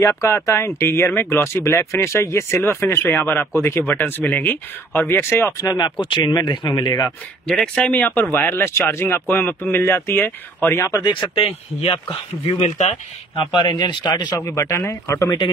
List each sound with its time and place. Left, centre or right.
0.0 s speech: left
5.6 s speech: left
6.8 s speech: left
7.1 s speech: centre
7.9 s speech: left
10.9 s speech: left
11.7 s speech: left
13.4 s speech: left
14.4 s speech: left